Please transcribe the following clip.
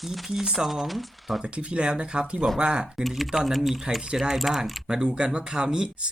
EP 2 ต่อจากคลิปที่แล้วนะครับ ที่บอกว่าเงินดิจิตอลนั้นมีใครที่จะได้บ้าง มาดูกันว่าคราวนี้